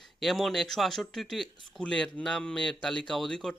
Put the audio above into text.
এমন 168টি স্কুলের নামের তালিকা।